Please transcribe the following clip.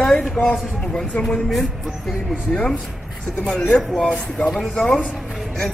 The castle is a provincial monument with three museums. So to my left was the governor's house, and